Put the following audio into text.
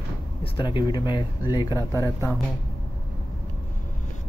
इस तरह की वीडियो मैं लेकर आता रहता हूँ।